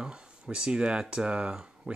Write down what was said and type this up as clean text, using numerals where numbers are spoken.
We see that we